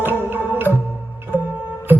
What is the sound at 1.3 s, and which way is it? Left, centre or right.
Music, left.